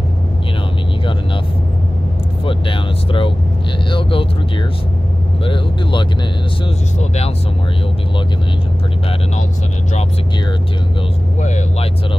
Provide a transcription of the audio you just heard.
You know, I mean, you got enough foot down its throat, it'll go through gears, but it'll be lugging it, and as soon as you slow down somewhere, you'll be lugging the engine pretty bad, and all of a sudden it drops a gear or two and goes way, it lights it up.